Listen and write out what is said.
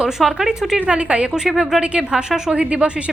সরকারি ছুটির তালিকায় 21শে ফেব্রুয়ারিকে ভাষা শহীদ দিবস হিসেবে।